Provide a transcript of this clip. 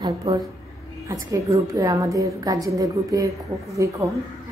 তারপর আজকে গ্রুপে আমাদের গার্জেনদের গ্রুপে খুবই কম।